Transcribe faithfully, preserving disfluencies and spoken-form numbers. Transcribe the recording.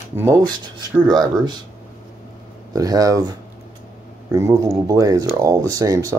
Most screwdrivers that have removable blades are all the same size.